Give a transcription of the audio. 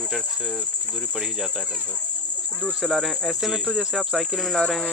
Metre से दूरी पड़ ही जाता है लगभग। दूर से ला रहे हैं। ऐसे में तो जैसे आप साइकिल में ला रहे हैं।